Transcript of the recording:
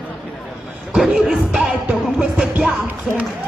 Con il rispetto, con queste piazze.